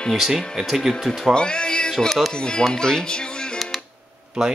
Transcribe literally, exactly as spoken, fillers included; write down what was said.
You see, it take you to twelve. So thirteen is one three. Play.